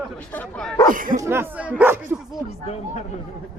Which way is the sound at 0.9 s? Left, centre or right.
Right.